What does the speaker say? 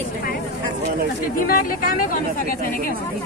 दिमागले कामै गर्न सकेको छैन के।